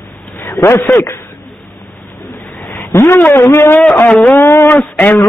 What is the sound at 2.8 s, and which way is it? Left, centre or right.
Speech, left.